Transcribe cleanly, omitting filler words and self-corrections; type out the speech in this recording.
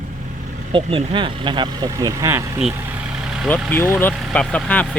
65,000นะครับ65,000นี่ รถบิวรถปรับสภาพ